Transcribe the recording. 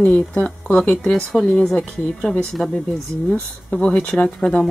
Bonita. Coloquei 3 folhinhas aqui pra ver se dá bebezinhos. Eu vou retirar aqui pra dar uma